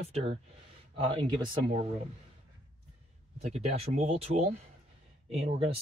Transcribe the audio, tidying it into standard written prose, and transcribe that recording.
Shifter and give us some more room. We'll take a dash removal tool, and we're going to